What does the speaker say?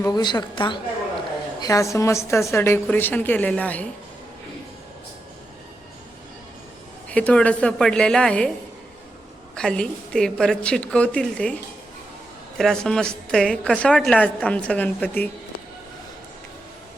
बघू शकता, हे असं मस्त असं डेकोरेशन केलेलं आहे. हे थोडंसं पडलेलं आहे खाली, ते परत चिटकवतील ते. तर असं मस्त आहे. कसं वाटलं आज आमचा गणपती?